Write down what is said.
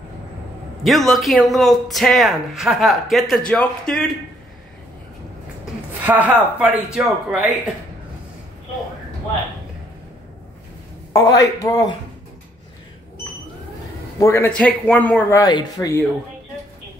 You're looking a little tan. Haha, get the joke, dude? Haha, funny joke, right? Floor 1. Alright, bro. We're gonna take one more ride for you. Elevator is